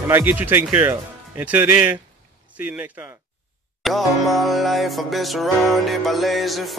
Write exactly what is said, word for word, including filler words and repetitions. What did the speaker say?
and I get you taken care of. Until then, see you next time. All my life I've been surrounded by lazy.